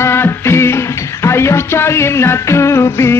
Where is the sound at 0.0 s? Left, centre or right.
Left.